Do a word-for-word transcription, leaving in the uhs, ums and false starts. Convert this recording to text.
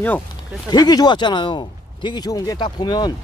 되게 좋았잖아요. 되게 좋은 게 딱 보면.